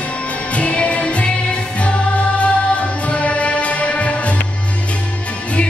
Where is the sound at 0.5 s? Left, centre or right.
Left.